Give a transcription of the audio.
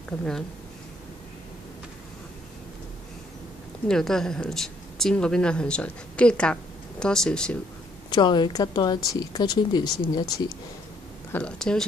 咁樣。呢度都係向上，尖嗰邊都係向上，跟住隔多少少，再吉多一次，吉穿條線一次，係啦，即係好似。